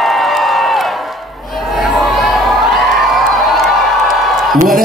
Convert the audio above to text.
What